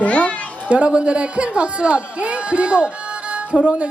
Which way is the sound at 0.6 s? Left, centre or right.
Right.